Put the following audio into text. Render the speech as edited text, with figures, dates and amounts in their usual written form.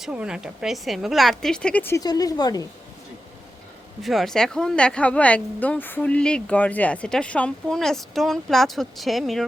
ওড়নাটা প্রায় সেম। এগুলো 38 থেকে 46 বডি। ভিউয়ার্স, এখন দেখাবো একদম ফুললি গর্জিয়াস। এটা সম্পূর্ণ স্টোন প্লাস হচ্ছে মিরর।